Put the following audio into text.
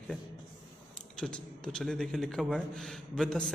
है। तो चलिए देखिए, लिखा हुआ है विद the.